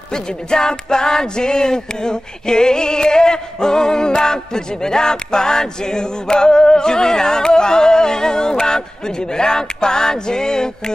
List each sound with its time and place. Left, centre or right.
0.1 s music: left